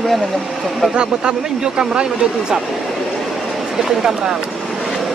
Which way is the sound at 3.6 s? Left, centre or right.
Centre.